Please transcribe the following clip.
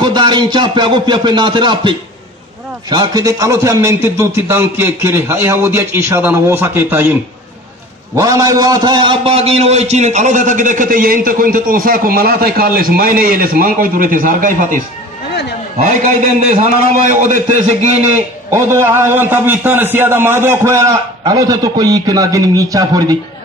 Daarinchchaappe, Aguppiyappe, Naatiraappe shaakkidi xalotiyaa mentti duutti dankki ekkidi ha'i ha wodiyaa ciishshaadan woosa keettaa yin. Waanay waatay abbaa giin oychchin xaloteta gidekkete inttekko intte Xoossaakko malaatay kaallees, maynee yelees, manqqoy duretees, harggay paxees. Hayqay denddees, hananabay odettees giini oduwaa haahuwan ta biittan siyada maaduwaa koyada xalotetukko yiikkinaa gin miichchaa poridi.